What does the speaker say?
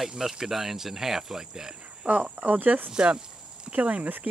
Muscadines in half like that. Well, just killing mosquitoes.